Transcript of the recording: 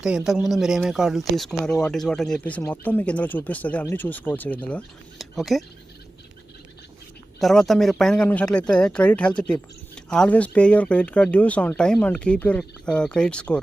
ఇంతకుముందు మీరు ఏమేమి కార్డులు తీసుకున్నారు, what is what అని చెప్పేసి మొత్తం మీకు ఇందులో చూపిస్తుంది, అన్నీ చూసుకోవచ్చు ఇందులో. ఓకే, తర్వాత మీరు పైన గమనించినట్లయితే credit health tip, always pay your credit card dues on time and keep your credit score.